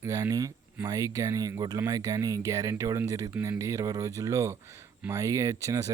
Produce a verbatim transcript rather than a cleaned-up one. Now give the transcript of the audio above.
కానీ మాయికి కానీ గుడ్ల మాయికి కానీ గ్యారంటీ ఇవ్వడం జరుగుతుందండి. ఇరవై రోజుల్లో మాయి వచ్చినా సరే.